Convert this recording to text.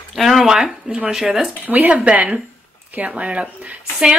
I don't know why. I just want to share this. We have been, can't line it up,